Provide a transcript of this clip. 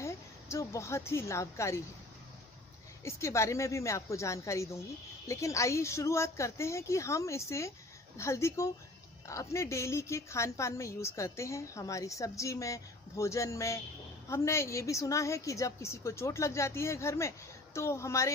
है जो बहुत ही लाभकारी है। इसके बारे में भी मैं आपको जानकारी दूंगी, लेकिन आइए शुरुआत करते हैं कि हम इसे हल्दी को अपने डेली के खान पान में यूज़ करते हैं, हमारी सब्जी में, भोजन में। हमने ये भी सुना है कि जब किसी को चोट लग जाती है घर में तो हमारे